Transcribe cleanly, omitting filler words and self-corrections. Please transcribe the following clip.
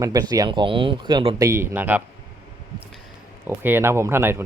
มันเป็นเสียงของเครื่องดนตรีนะครับ โอเคนะผม ท่านไหนสน